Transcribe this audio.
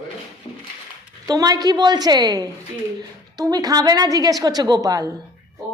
তোমায় কি বলছে? তুমি খাবে না জিজ্ঞেস করছে গোপাল।